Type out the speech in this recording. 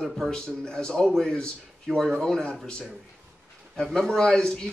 Person, as always, you are your own adversary. Have memorized each